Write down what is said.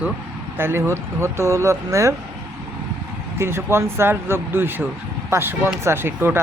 তাহলে হতো হলো আপনার 350 যোগ 200, 550 এই টোটাল।